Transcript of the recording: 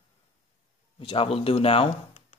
which I will do now.